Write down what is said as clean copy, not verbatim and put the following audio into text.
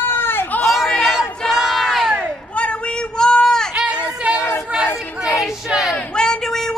Oreo die! What do we want? End Sarah's resignation! When do we